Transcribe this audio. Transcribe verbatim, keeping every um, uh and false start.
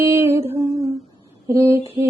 রেখে।